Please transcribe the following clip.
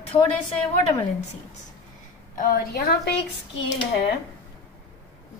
थोड़े से watermelon seeds. और यहाँ पे एक स्केल है।